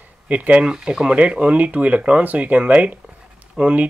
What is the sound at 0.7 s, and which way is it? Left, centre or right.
Speech, centre.